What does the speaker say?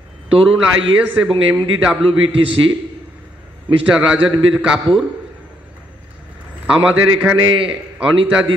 তরুণ is এবং MD WBTC mister Rajanbir Kapoor, আমাদের এখানে অনিতা।